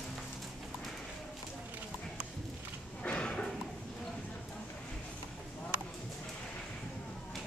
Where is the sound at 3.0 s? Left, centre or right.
Left.